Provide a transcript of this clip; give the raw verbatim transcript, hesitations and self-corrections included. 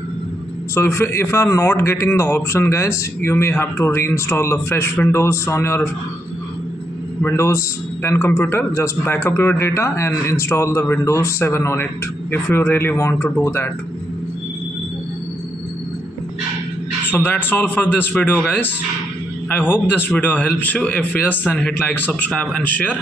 So if, if you are not getting the option guys, you may have to reinstall the fresh Windows on your Windows ten computer. Just back up your data and install the Windows seven on it if you really want to do that. So that's all for this video guys. I hope this video helps you. If yes, then hit like, subscribe and share.